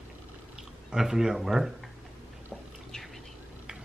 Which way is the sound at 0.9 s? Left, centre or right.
Centre.